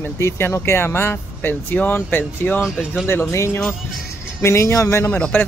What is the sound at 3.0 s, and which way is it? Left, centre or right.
Speech, left.